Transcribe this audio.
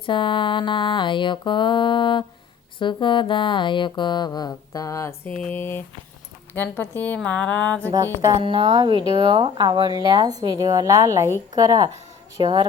नायक सुखदायक भक्तासी. गणपती महाराज की. भक्तांनो, व्हिडिओ आवडल्यास व्हिडिओला लाईक करा, शेअर.